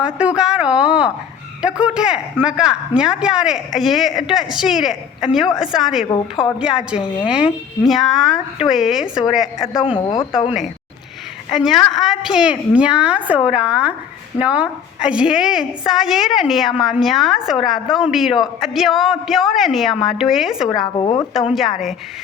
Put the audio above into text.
သူကတော့တစ်ခုထက်မကများပြားတဲ့အရေအတွက်ရှိတဲ့အမျိုးအစားတွေကိုဖော်ပြချင်ရင်များတွေဆိုတဲ့အသုံးကိုသုံးတယ်အများအားဖြင့်များဆိုတာနော်အရေးစာရေးတဲ့နေရာမှာများဆိုတာသုံးပြီးတော့အပြောပြောတဲ့နေရာမှာတွေဆိုတာကိုသုံးကြတယ်။